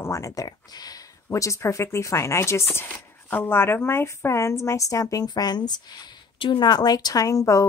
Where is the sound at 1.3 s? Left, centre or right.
Left.